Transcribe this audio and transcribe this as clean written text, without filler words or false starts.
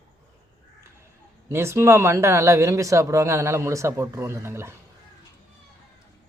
நிஸ்மா மண்டை நல்லா விரும்பி சாப்பிடுவாங்க, அதனால் முழுசாக போட்டுருவோம் சொன்னாங்களே.